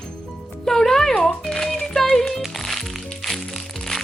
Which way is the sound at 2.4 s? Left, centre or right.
Centre.